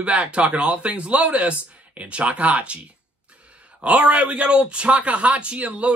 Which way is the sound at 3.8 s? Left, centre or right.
Right.